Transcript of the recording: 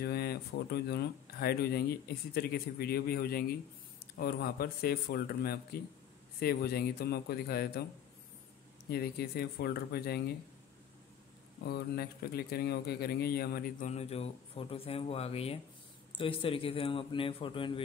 जो है फ़ोटो दोनों हाइड हो जाएंगी। इसी तरीके से वीडियो भी हो जाएंगी और वहाँ पर सेव फोल्डर में आपकी सेव हो जाएंगी। तो मैं आपको दिखा देता हूँ। ये देखिए, सेव फोल्डर पर जाएंगे और नेक्स्ट पे क्लिक करेंगे, ओके करेंगे। ये हमारी दोनों जो फ़ोटोज़ हैं वो आ गई है। तो इस तरीके से हम अपने photo and.